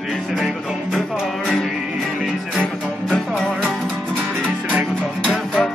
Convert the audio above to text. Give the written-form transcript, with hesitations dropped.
Lyser veg og tomtefar, lyser veg og tomtefar, lyser veg og tomtefar.